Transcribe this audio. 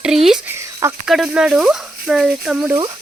Trees. అక్కడున్నాడు నా తమ్ముడు.